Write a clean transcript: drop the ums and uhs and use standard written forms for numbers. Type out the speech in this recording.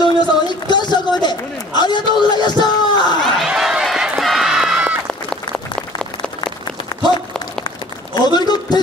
皆様に感謝を込めてありがとうございました。はっ、踊り子。